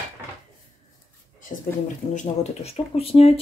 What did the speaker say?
Сейчас будем, нужно вот эту штуку снять.